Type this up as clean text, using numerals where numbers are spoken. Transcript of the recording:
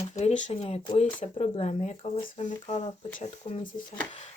Вирішення якоїсь проблеми, яка у вас виникала в початку місяця.